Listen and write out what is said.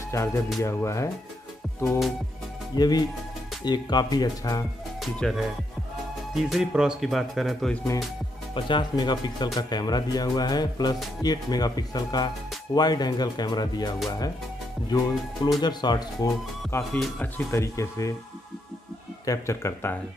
Charger दिया हुआ है, तो ये भी एक काफ़ी अच्छा फीचर है। तीसरी प्रॉस की बात करें तो इसमें 50 मेगापिक्सल का कैमरा दिया हुआ है, प्लस 8 मेगापिक्सल का wide angle camera दिया हुआ है, जो क्लोजर शॉट्स को काफ़ी अच्छी तरीके से कैप्चर करता है।